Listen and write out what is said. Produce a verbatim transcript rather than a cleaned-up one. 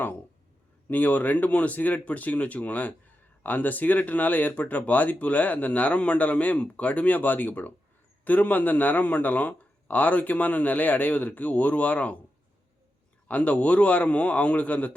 ஆகும். நீங்கள் ஒரு ரெண்டு மூணு சிகரெட் பிடிச்சிங்கன்னு வச்சுக்கோங்களேன், அந்த சிகரெட்டுனால் ஏற்பட்ட பாதிப்பில் அந்த நரம்பு மண்டலமே கடுமையாக பாதிக்கப்படும். திரும்ப அந்த நரம்பு மண்டலம் ஆரோக்கியமான நிலையை அடைவதற்கு ஒரு வாரம் ஆகும். அந்த ஒரு வாரமும் அவங்களுக்கு அந்த.